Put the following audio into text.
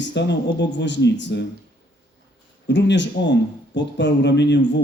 Stanął obok woźnicy. Również on podparł ramieniem wóz.